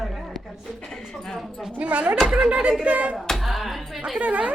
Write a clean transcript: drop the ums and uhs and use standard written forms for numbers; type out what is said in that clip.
మీ మనవడు ఎక్కడ ఉన్నాడు? అక్కడేనా?